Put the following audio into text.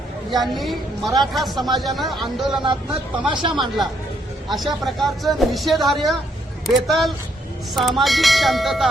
यांनी मराठा समाजानं आंदोलनातनं तमाशा मांडला, अशा प्रकारचं निषेधार्ह, बेताल सामाजिक शांतता.